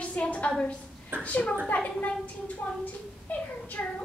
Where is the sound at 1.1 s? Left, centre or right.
Right.